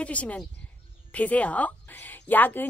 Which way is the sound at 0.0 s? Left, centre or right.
Left.